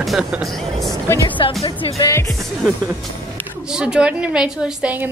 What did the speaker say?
When your subs are too big. So Jordan and Rachel are staying in